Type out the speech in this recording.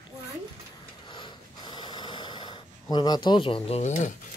One. What about those ones over there?